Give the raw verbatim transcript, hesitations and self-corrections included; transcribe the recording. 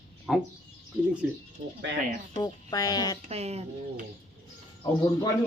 เอาคือจังซี่ หกแปด หกแปด แปด เอาบนก้อน